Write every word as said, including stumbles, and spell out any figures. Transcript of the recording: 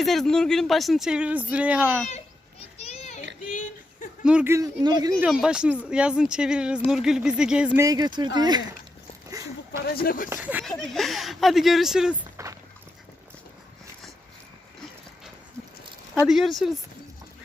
Gezeriz. Nurgül'ün başını çeviririz Züleyha. Nurgül, Nurgül'ün diyorum başını yazın çeviririz. Nurgül bizi gezmeye götür diye. Çubuk barajına götür. Hadi görüşürüz. Hadi görüşürüz.